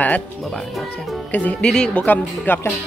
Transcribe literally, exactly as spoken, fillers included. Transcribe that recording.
Bố bảo ớt xem. Cái gì? Đi đi, bố cầm cặp cho.